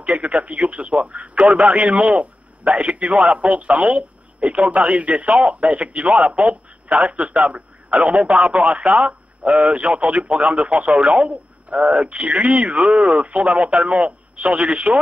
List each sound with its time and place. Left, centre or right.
0.0 s a man's voice: right